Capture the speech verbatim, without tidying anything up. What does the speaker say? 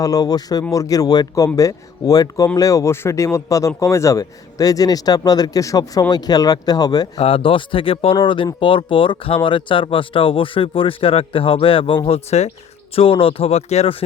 তাহলে অবশ্যই মুরগির ওয়েট কমবে, ওয়েট কমলে অবশ্যই ডিম উৎপাদন কমে যাবে। তো এই জিনিসটা আপনাদেরকে সব সময় খেয়াল রাখতে হবে। দশ থেকে পনেরো দিন পর পর খামারের চারপাশটা অবশ্যই পরিষ্কার রাখতে হবে এবং হচ্ছে চুন অথবা কেরোসিন।